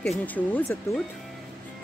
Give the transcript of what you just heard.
Que a gente usa tudo.